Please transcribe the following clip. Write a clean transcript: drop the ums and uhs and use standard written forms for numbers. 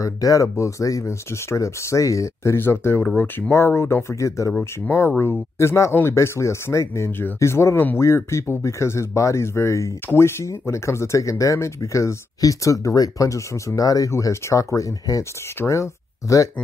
Data books, they even just straight up say it, that he's up there with Orochimaru. Don't forget that Orochimaru is not only basically a snake ninja, he's one of them weird people because his body's very squishy when it comes to taking damage, because he's took direct punches from Tsunade, who has chakra enhanced strength. That